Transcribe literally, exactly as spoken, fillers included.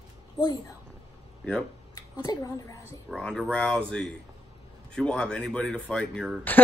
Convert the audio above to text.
Will you though? Yep. I'll take Ronda Rousey. Ronda Rousey. She won't have anybody to fight in your...